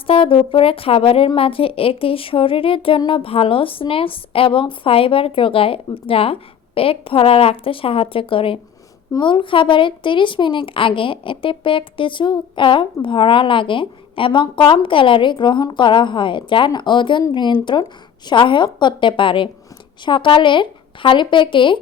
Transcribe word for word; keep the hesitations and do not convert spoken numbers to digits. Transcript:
দুপুরে খাবারের মাঝে এটি শরীরের জন্য ভালো স্ন্যাক্স এবং ফাইবার যোগায়, যা পেট ভরা রাখতে সাহায্য করে। মূল খাবারের তিরিশ মিনিট আগে এতে পেট কিছুটা ভরা লাগে এবং কম ক্যালোরি গ্রহণ করা হয়, যা ওজন নিয়ন্ত্রণ সহায়ক করতে পারে। সকালের খালি পেটে।